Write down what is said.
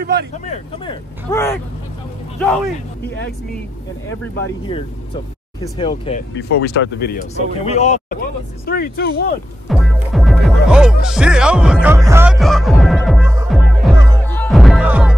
Everybody, come here, come here. Brick! Joey! He asked me and everybody here to his Hellcat before we start the video. So can we all 3, 2, 1. Oh shit, I was coming.